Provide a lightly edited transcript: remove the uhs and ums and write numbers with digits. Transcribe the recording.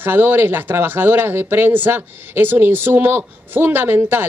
Las trabajadoras de prensa es un insumo fundamental.